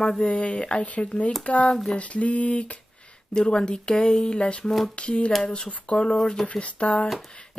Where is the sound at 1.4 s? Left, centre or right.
Left.